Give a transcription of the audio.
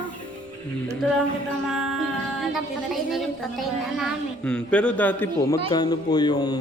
Dito lang kita Patay na yung patay na namin. Pero dati po, magkano po yung